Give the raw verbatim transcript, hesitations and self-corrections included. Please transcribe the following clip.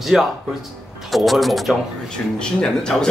知啊，佢逃去無蹤。全村人都走晒。